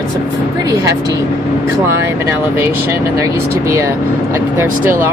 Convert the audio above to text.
It's a pretty hefty climb and elevation, and there used to be there still